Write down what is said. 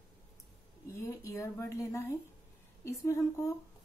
ये ईयरबड लेना है। इसमें हमको